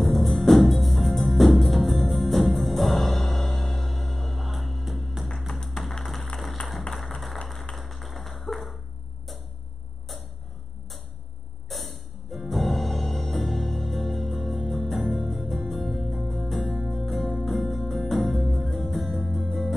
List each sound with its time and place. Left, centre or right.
0.0 s music: centre
5.8 s music: centre
6.6 s music: left
7.7 s tap: centre
11.7 s music: centre